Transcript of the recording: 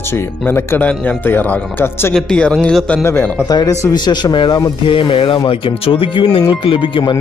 ചെയ്യും. മെനക്കെടാൻ ഞാൻ തയ്യാറാകണം. കച്ച കെട്ടി ഇറങ്ങുക തന്നെ വേണം. മത്തായിയുടെ സുവിശേഷം 7-ാം അധ്യായം 7-ാം വാക്യം, ചോദിക്കുവിൻ നിങ്ങൾക്ക് ലഭിക്കും,